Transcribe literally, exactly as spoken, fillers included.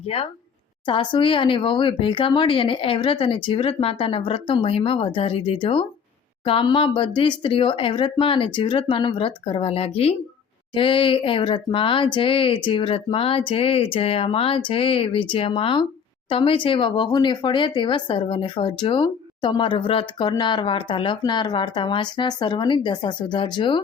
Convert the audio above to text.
ગયા. સાસુએ અને વહુએ ભેગા મળી અને એવ્રત અને જીવ્રત માતાના વ્રતનો મહિમા વધારી દીધો. ગામમાં બધી સ્ત્રીઓ એવ્રતમાં અને જીવ્રતમાનું વ્રત કરવા લાગી. જય એવ્રતમાં, જય જીવ્રતમાં, જય જયામાં, જય વિજયામાં. તમે જેવા વહુને ફળ્યા તેવા સર્વને ફળજો. તમારું વ્રત કરનાર, વાર્તા લખનાર, વાર્તા વાંચનાર સર્વની દશા સુધારજો.